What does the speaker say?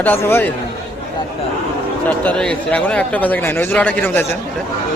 এটা আছে ভাই, চারটা রয়ে গেছে, এখনো একটা বেচা কিনা হয়নি। ওই জোড়াটা কিরকম চাইছেন?